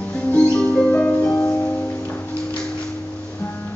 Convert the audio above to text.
(no speech)